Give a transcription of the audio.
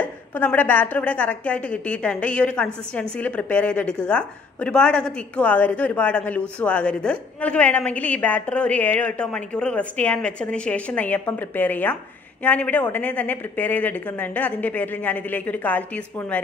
അപ്പോൾ നമ്മുടെ ബാറ്റർ ഇവിടെ കറക്റ്റായിട്ട് കിട്ടിയിട്ടുണ്ട്. ഈ ഒരു കൺസിസ്റ്റൻസിയിൽ പ്രിപ്പയർ ചെയ്തെടുക്കുക. ഒരുപാട് അങ്ങ് തിക്കും ആകരുത്, ഒരുപാട് അങ്ങ് ലൂസും ആകരുത്. നിങ്ങൾക്ക് വേണമെങ്കിൽ ഈ ബാറ്റർ ഒരു 7-8 മണിക്കൂർ റെസ്റ്റ് ചെയ്യാൻ വെച്ചതിന് ശേഷം നെയ്യപ്പം പ്രിപ്പയർ ചെയ്യാം. ഞാനിവിടെ ഉടനെ തന്നെ പ്രിപ്പയർ ചെയ്തെടുക്കുന്നുണ്ട്. അതിന്റെ പേരിൽ ഞാനിതിലേക്ക് ഒരു 1/4 ടീസ്പൂൺ വരെ